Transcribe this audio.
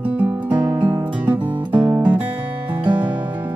(no speech)